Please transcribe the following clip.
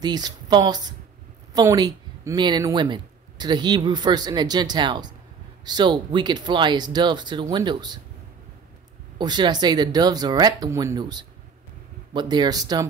These false, phony men and women, to the Hebrew first and the Gentiles, so we could fly as doves to the windows. Or should I say the doves are at the windows, but they are stumbling.